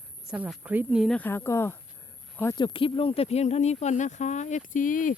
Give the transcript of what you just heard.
สำหรับคลิปนี้นะคะก็ ขอจบคลิปลงแต่เพียงเท่านี้ก่อนนะคะ FC.